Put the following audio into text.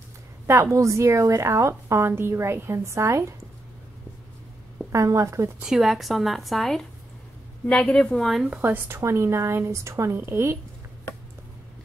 That will zero it out on the right-hand side. I'm left with 2x on that side. Negative 1 plus 29 is 28.